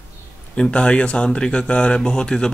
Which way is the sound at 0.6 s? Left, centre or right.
Left.